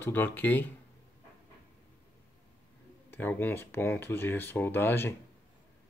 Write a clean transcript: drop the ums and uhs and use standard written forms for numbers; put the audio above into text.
Tudo ok. Tem alguns pontos de ressoldagem.